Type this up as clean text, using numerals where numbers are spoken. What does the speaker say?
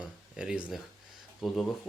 Різних плодових.